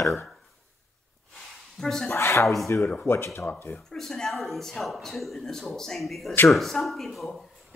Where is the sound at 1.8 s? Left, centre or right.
Centre.